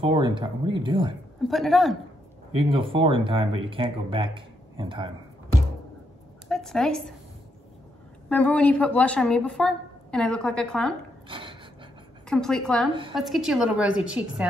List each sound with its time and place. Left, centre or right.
0.0 s speech: centre
1.5 s a woman's voice: centre
2.5 s speech: centre
6.5 s a woman's voice: centre
8.3 s a woman's voice: centre
11.2 s a sound: centre
12.3 s a woman's voice: centre